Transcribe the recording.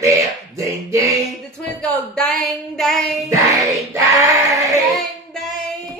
Ding, ding. The twins go dang, dang. Dang, dang. Dang, dang.